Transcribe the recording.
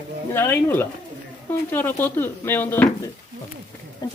ನಾಳೆ ಇನ್ನೂಲ್ಲ ಒಂಚೂರ ಪೋತು ಮೇ ಒಂದು.